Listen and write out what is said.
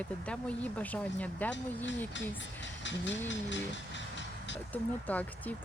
Де мої бажання, де мої якісь дії? Тому так, ті.